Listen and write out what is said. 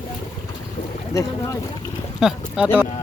Ato.